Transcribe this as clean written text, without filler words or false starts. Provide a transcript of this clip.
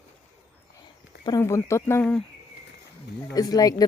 Parang buntot ng, it's like the